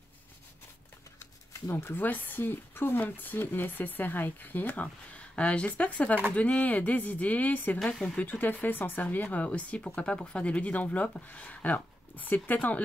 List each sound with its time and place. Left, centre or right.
1.7 s speech: left
2.0 s speech: left
7.9 s speech: centre
8.2 s speech: left